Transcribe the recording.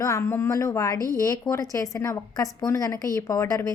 అమ్మమ్మలు వాడి ఏ కూర చేసినా ఒక్క స్పూన్ కనుక ఈ పౌడర్.